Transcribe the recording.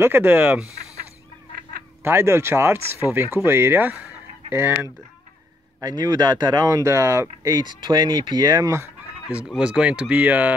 Look at the tidal charts for Vancouver area, and I knew that around 8:20 p.m. was going to be